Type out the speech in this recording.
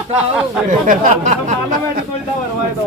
सब मालूम है जितो जितना भरवाए तो।